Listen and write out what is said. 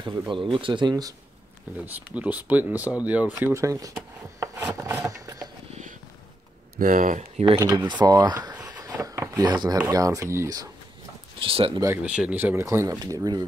Of it by the looks of things. And there's a little split in the side of the old fuel tank. Now, he reckons it'd fire, but he hasn't had it going for years. It's just sat in the back of the shed and he's having a clean up to get rid of it.